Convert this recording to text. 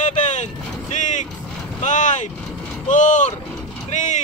7, 6, 5, 4, 3.